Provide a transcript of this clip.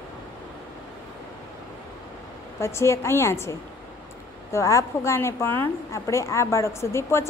પછી એક અહીંયા છે. તો આ ફુગાને પણ આપણે આ બાળક સુધી પહોંચાડ.